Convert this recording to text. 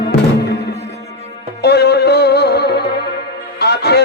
ওই তো আছে।